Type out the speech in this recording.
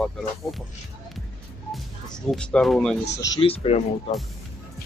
Окопа. С двух сторон они сошлись прямо вот так.